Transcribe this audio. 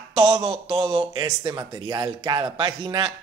Todo este material, cada página.